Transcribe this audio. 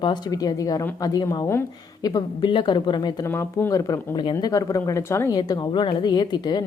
Positivity அதிகாரம் அதிகமாகும். இப்போ பில்ல கற்பூரம் ஏற்றணுமா, பூங்கற்பூரம், உங்களுக்கு எந்த கற்பூரம் கிடைச்சாலும் ஏற்றுங்க, அவ்வளோ நல்லது. ஏற்றிட்டு.